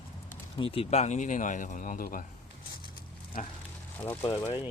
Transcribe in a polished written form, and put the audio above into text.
มีติดบ้างนิดๆหน่อยๆเดี๋ยวผมลองดูก่อน อ่ะเราเปิดไว้